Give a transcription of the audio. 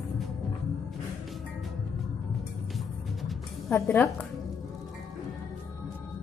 अदरक।